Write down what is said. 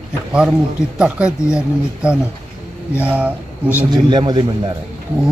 एक फार मोठी ताकद या निमित्तानं या मुस्लिम जिल्ह्यामध्ये मिळणार आहे.